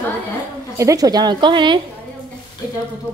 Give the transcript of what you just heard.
Ê tới chỗ cho là có hay đấy.